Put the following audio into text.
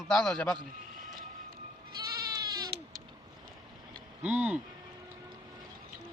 तांदळाच्या भाकरी.